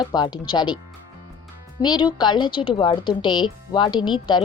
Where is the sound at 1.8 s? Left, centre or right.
Centre.